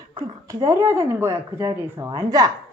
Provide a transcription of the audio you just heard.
기다려야 되는 거야, 그 자리에서. 앉아!